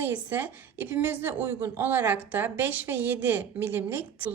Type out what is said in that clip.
İse ipimize uygun olarak da 5 ve 7 milimlik.